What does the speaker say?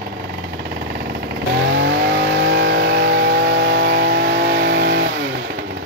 (no speech)